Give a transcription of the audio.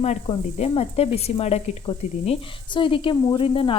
ಮಾಡ್ಕೊಂಡಿದ್ದೆ, ಮತ್ತೆ ಬಿಸಿ ಮಾಡೋಕ್ಕೆ ಇಟ್ಕೋತಿದ್ದೀನಿ. ಸೊ ಇದಕ್ಕೆ 3ರಿಂದ 4.